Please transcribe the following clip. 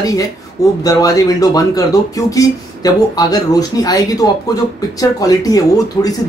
रही है वो दरवाजे विंडो बंद कर दो, क्योंकि जब वो अगर रोशनी आएगी तो आपको जो पिक्चर क्वालिटी है वो थोड़ी सी।